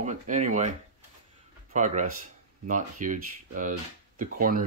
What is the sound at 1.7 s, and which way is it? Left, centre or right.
Speech, right.